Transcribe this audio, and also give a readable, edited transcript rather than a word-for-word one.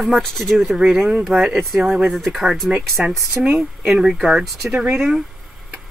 Much to do with the reading, but it's the only way that the cards make sense to me in regards to the reading.